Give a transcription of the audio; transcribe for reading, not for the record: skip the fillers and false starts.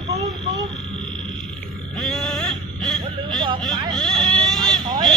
ซูมซูม มันลืมบอกไป ถอย